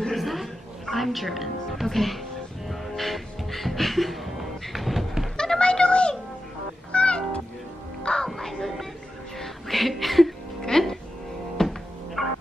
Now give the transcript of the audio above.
What is that? I'm German. Okay. What am I doing? What? Oh my goodness. Okay. Good?